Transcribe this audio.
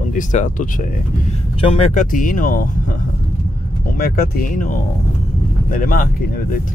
Sono distratto, c'è un mercatino nelle macchine, vedete.